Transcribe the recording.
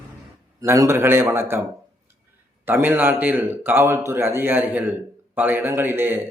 நண்பர்களே வணக்கம். தமிழ்நாட்டில் காவல்துறை அதிகாரிகள் பல இடங்களிலே.